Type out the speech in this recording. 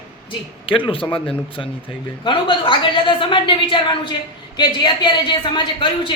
જી. કેટલું સમાજને નુકસાની થઈ બેન? ઘણું બધું. આગળ જતા સમાજને વિચારવાનું છે કે જે અત્યારે જે સમાજે કર્યું છે.